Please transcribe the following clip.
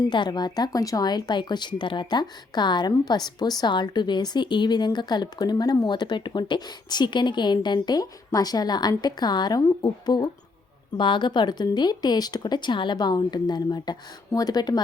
తర్వాత కొంచెం ఆయిల్ పైకి వచ్చిన తర్వాత కారం, పసుపు, సాల్ట్ వేసి ఈ విధంగా కలుపుకొని మనం మూత పెట్టుకుంటే చికెన్కి ఏంటంటే మసాలా అంటే కారం, ఉప్పు బాగా పడుతుంది, టేస్ట్ కూడా చాలా బాగుంటుంది అనమాట. మూత పెట్టి.